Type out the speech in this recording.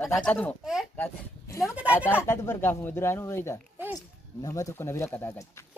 Qaxaaqatu moo? Nama qaxaaqata. Qaxaaqatu bar gaafuma duraanuu beekta. Nama tokko na bira qaxaaqate.